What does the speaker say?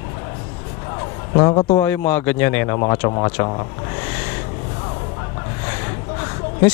Nakakatuwa yung mga ganyan eh, no, mga chong, mga chong. Yung